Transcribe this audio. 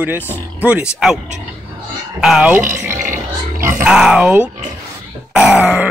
Brutus. Brutus, out. Out. Out. Out.